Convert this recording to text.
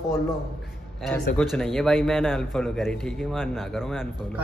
Follow. ऐसा कुछ नहीं है भाई, मैंने अनफॉलो करी, ठीक है, मान ना करो मैं अनफॉलो।